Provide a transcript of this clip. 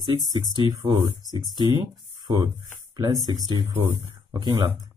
6 64, 64 plus 64. ஓகேங்களா?